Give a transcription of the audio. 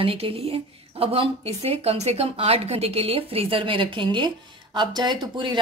के लिए। अब हम इसे कम से कम 8 घंटे के लिए फ्रीजर में रखेंगे। आप चाहे तो पूरी।